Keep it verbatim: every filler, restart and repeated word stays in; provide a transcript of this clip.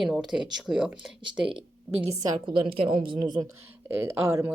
Ortaya çıkıyor. İşte bilgisayar kullanırken omzunuzun ağrıma.